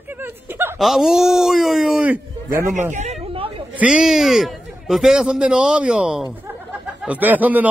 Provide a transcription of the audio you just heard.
Ah, uy, uy, uy. Ya nomás. Sí, ustedes son de novio. Ustedes son de novio.